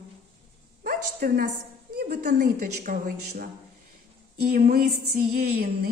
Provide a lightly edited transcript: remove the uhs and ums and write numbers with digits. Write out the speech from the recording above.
Бачите, в нас нібито ниточка вийшла. І ми з цієї